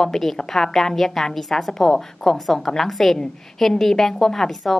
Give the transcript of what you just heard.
ວາມເປັນເອກະພາບດ້ານວຽກງານວິຊາສະເພາະຂອງສອງກຳລັງເຊັ່ນ ເຫັນດີແບ່ງຄວາມຮັບຜິດຊອບ.